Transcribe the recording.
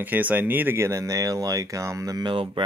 In case I need to get in there, like the middle